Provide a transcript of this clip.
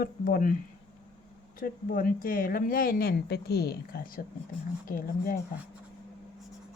ชุดบนเจลำไยเน้นไปที่ค่ะ ชุดนี้เป็นของเจลำไยค่ะ